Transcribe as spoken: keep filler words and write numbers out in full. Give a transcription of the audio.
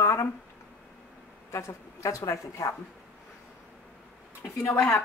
Bottom. That's a, that's what I think happened. If you know what happened.